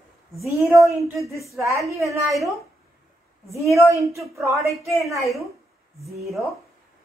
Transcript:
0 into this value என்ன ஆயிரும்? 0 into ப்ராடக்டே என்ன ஆயிரும்? 0.